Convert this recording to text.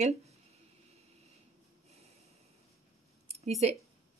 Dice,